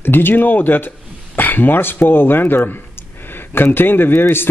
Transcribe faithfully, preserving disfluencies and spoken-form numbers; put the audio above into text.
Did you know that Mars Polar Lander contained a very